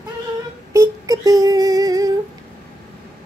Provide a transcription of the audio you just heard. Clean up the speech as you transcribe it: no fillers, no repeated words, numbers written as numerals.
Peekaboo.